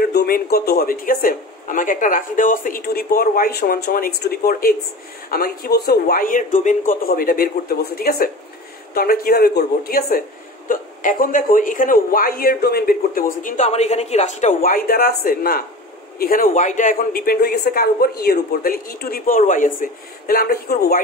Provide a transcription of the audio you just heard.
Domain কত হবে, ঠিক আছে? আমাকে একটা রাশি দেওয়া আছে e to the power y সমান সমান x to the power x। আমাকে কি বলছে? ওয়াই এর ডোমেন কত হবে এটা বের করতে বলছে, ঠিক আছে? তো আমরা কিভাবে করব, ঠিক আছে? তো এখন দেখো, এখানে ওয়াই এর ডোমেন বের করতে বলছে, কিন্তু আমার এখানে কি রাশিটা ওয়াই দ্বারা আছে? না, এখানে ওয়াইটা এখন ডিপেন্ড হয়ে গেছে কার উপর? ই এর উপর। তাহলে e to the power y আছে, তাহলে আমরা কি করবো? ওয়াই।